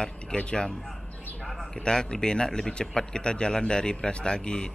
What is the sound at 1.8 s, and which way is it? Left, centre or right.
Speech, centre.